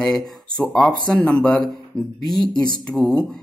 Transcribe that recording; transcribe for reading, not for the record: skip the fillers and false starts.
है। So option number B is true.